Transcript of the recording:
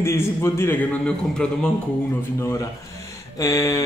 Si può dire che non ne ho comprato manco uno finora.